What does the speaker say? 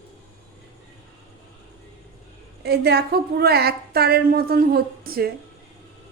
এই দেখো পুরো এক তারের মতন হচ্ছে।